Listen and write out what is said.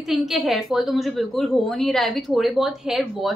Think के hair fall तो मुझे बिल्कुल हो नहीं रहा है। अभी थोड़े बहुत हेयर वॉश।